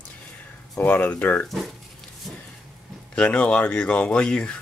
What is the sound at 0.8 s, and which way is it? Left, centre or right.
Speech, centre.